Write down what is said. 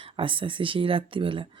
আস্তে আস্তে সেই রাত্রিবেলা।